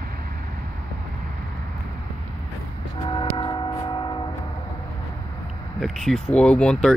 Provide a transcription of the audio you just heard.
The Q40113.